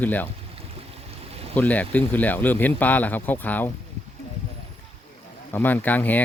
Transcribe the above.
ขึ้นแล้ว คนแรกตึงขึ้นแล้ว เริ่มเห็นปลาแล้วครับขาวๆ ประมาณกลางแห